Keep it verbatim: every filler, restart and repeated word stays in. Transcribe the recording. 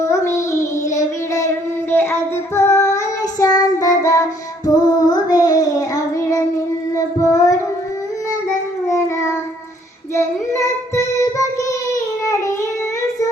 ഭൂമിയിലെവിടെയുണ്ട് അതുപോലെ ശാന്തത? പൂവേ, അവിടെ നിന്ന് പോരുന്നതെങ്ങനാ? ജന്നത്തുൽ ബഖീനടിയിൽ.